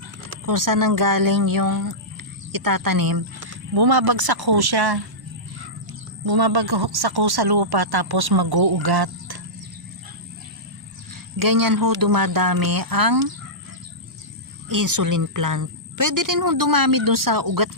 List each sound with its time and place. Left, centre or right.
0.4 s speech: right
6.2 s speech: right
11.3 s speech: right
14.7 s speech: right